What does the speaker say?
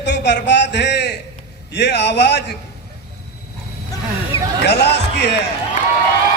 तो बर्बाद है, ये आवाज गलास की है।